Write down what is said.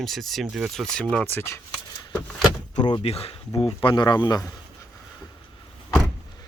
77 917 пробіг був, панорамна.